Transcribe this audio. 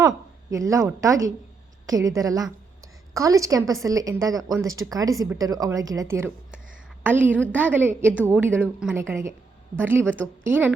ಎಲ್ಲ ಒಟ್ಟಾಗಿ ಕೇಳಿದರಲ್ಲ. ಕಾಲೇಜ್ ಕ್ಯಾಂಪಸ್ಸಲ್ಲೇ ಎಂದಾಗ ಒಂದಷ್ಟು ಕಾಡಿಸಿ ಬಿಟ್ಟರು ಅವಳ ಗೆಳತಿಯರು. ಅಲ್ಲಿ ಇರುದ್ದಾಗಲೇ ಎದ್ದು ಓಡಿದಳು ಮನೆ ಕಡೆಗೆ. ಬರಲಿವತ್ತು ಏನು.